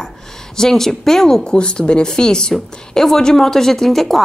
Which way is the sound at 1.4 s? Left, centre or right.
Left.